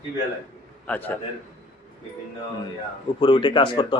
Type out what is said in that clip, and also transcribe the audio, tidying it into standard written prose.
আচ্ছা। বিভিন্ন উপরে উঠে কাজ করতে।